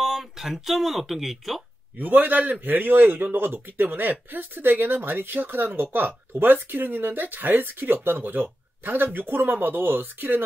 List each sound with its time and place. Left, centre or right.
0.0 s speech: centre
2.0 s a man's voice: right